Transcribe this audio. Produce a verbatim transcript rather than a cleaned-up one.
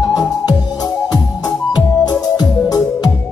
(no speech)